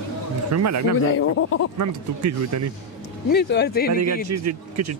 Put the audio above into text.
Még meleg, nem, Hú, de jó. Nem tudtuk kihűteni. Mi történik Pedig egy kicsit.